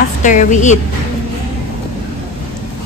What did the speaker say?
After we eat.